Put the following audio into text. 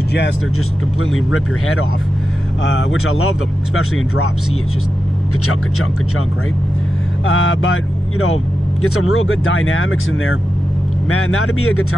Suggest, they're just completely rip your head off, which I love them, especially in drop C. It's just ka-chunk, ka-chunk, ka-chunk, right? But, you know, get some real good dynamics in there. Man, that'd be a guitar.